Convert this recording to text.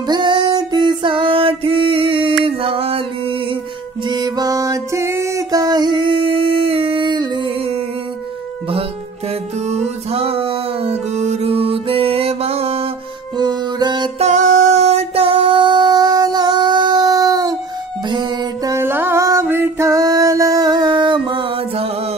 भेटीसाठी झाली जीवाची काहिली. भक्त तुझा गुरुदेवा उरताटाला, भेटला विठ्ठल माझा.